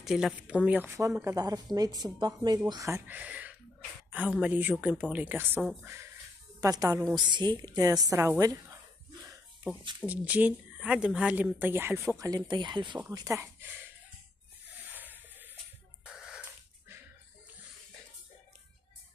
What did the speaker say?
La première fois ما كتعرف ما يتسبق ما يتوخر. ها هما les joggings pour les garçons، pantalon aussi، السراول الجين عندهم، ها اللي مطيح الفوق، اللي مطيح الفوق لتحت.